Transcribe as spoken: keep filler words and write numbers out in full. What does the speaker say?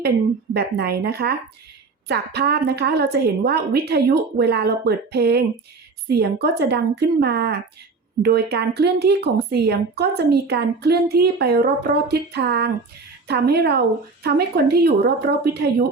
เป็นแบบไหนนะคะ จากภาพนะคะเราจะเห็นว่าวิทยุเวลาเราเปิดเพลง เสียงก็จะดังขึ้นมา โดยการเคลื่อนที่ของเสียงก็จะมีการเคลื่อนที่ไปรอบๆทิศทางทำให้เราทำให้คนที่อยู่รอบๆวิทยุ